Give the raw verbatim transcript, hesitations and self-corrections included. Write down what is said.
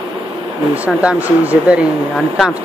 Sometimes it's very uncomfortable.